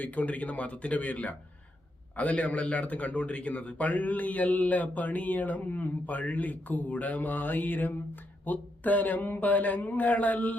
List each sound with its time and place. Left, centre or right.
0.0 s a man's voice: left